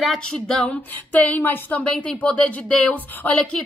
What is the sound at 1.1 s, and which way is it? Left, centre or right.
A woman's voice, left.